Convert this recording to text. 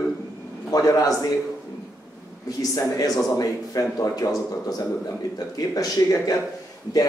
magyarázni, hiszen ez az, amelyik fenntartja azokat az előbb említett képességeket, de